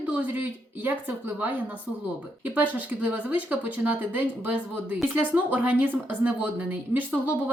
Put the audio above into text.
Підозрюють, як це впливає на суглоби. І перша шкідлива звичка – починати день без води. Після сну організм зневоднений, міжсуглобова